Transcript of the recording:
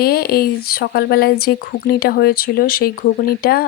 এই সকালবেলায় যে ঘুগনিটা হয়েছিল সেই ঘুগনিটা।